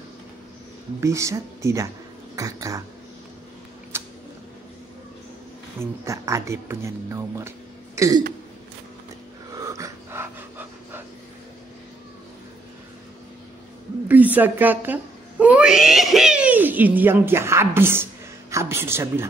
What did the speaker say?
Bisa tidak kaka minta ade punya nomor? Bisa, kaka? Wih, ini yang dia habis. Habis sudah saya bilang.